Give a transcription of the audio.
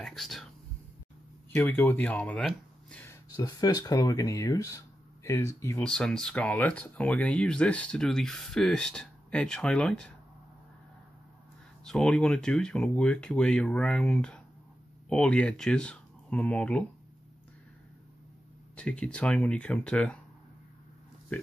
Next. Here we go with the armour then. So the first colour we're going to use is Evil Sunz Scarlet, and we're going to use this to do the first edge highlight. So all you want to do is you want to work your way around all the edges on the model. Take your time when you come to